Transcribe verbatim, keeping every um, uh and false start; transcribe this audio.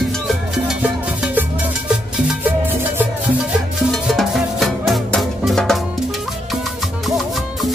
(no speech)